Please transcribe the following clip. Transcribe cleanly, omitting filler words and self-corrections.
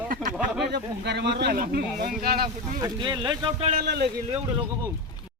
लोकांच्या फुंकारे मारू राहिला. आणि ते लय चौटाळ्याला लगेल एवढे लोक भाऊ.